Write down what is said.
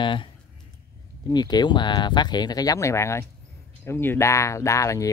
Giống như kiểu mà phát hiện ra cái giống này bạn ơi, giống như đa đa là nhiều.